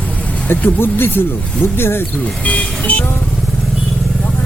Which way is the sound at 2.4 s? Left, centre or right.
Left.